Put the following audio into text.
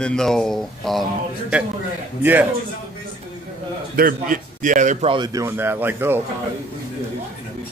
Then they'll, yeah, they're probably doing that. Like they'll.